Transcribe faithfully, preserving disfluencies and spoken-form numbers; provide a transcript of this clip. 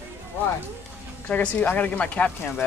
Why? Cause I gotta see. I gotta get my cap cam back.